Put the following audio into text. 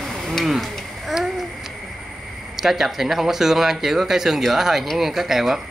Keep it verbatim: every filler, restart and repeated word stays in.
Uhm. Cá chạch thì nó không có xương, chỉ có cái xương giữa thôi, giống như cá kèo á.